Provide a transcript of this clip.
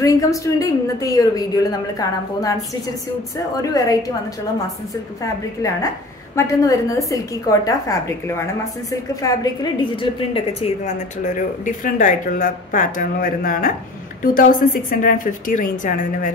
Dream comes ടുവിന്റെ ഇന്നത്തെ ഈ ഒരു വീഡിയോയിൽ നമ്മൾ കാണാൻ പോകുന്ന അൺസ്റ്റിച്ചഡ് സ്യൂട്ട്സ് ഒരു വെറൈറ്റി വന്നിട്ടുള്ള മസ്ലിൻ സിൽക്ക് ഫാബ്രിക്കിലാണ്. മറ്റൊന്ന് വരുന്നത് സിൽക്കി കോട്ട ഫാബ്രിക്കിലുമാണ്. മസ്ലിൻ സിൽക്ക് ഫാബ്രിക്കിൽ ഡിജിറ്റൽ പ്രിന്റ് ഒക്കെ ചെയ്ത് വന്നിട്ടുള്ളൊരു ഡിഫറെന്റ് ആയിട്ടുള്ള പാറ്റേണിൽ വരുന്നതാണ്. 2650 റേഞ്ചാണ് ഇതിന് വരുന്നത്.